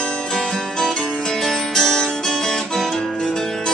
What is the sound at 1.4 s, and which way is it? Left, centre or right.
Music, centre.